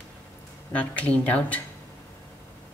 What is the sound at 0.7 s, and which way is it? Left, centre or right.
Speech, centre.